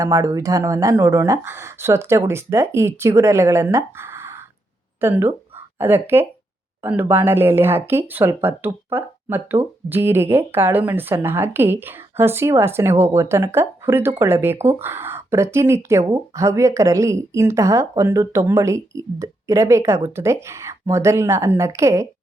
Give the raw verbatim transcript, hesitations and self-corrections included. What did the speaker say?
ಮಾಡುವ ವಿಧಾನವನ್ನು ನೋಡೋಣ. ಸ್ವಚ್ಛಗೊಳಿಸಿದ ಈ ಚಿಗುರೆಲೆಗಳನ್ನು ತಂದು ಅದಕ್ಕೆ ಒಂದು ಬಾಣಲೆಯಲ್ಲಿ ಹಾಕಿ ಸ್ವಲ್ಪ ತುಪ್ಪ ಮತ್ತು ಜೀರಿಗೆ, ಕಾಳು ಮೆಣಸನ್ನು ಹಾಕಿ ಹಸಿ ವಾಸನೆ ಹೋಗುವ ತನಕ ಹುರಿದುಕೊಳ್ಳಬೇಕು. ಪ್ರತಿನಿತ್ಯವೂ ಹವ್ಯಕರಲ್ಲಿ ಇಂತಹ ಒಂದು ತಂಬುಳಿ ಇರಬೇಕಾಗುತ್ತದೆ. ಮೊದಲಿನ ಅನ್ನಕ್ಕೆ.